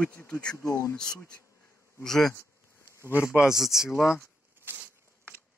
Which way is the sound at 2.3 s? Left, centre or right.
Left.